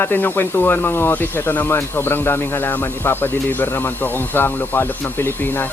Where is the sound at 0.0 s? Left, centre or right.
Left.